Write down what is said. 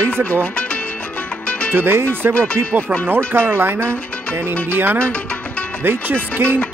Days ago. Today, several people from North Carolina and Indiana, they just came.